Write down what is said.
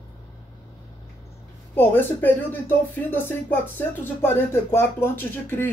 Bom, esse período então finda-se em 444 a.C.